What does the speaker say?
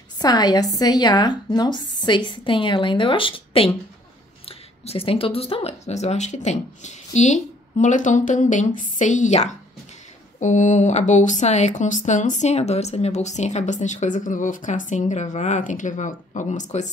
Saia C&A, não sei se tem ela ainda, eu acho que tem. Não sei se tem todos os tamanhos, mas eu acho que tem. E moletom também C&A. A bolsa é Constância, adoro essa minha bolsinha, cabe bastante coisa quando eu vou ficar sem gravar, tem que levar algumas coisas.